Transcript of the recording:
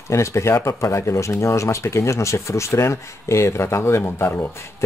En especial para que los niños más pequeños no se frustren tratando de montarlo.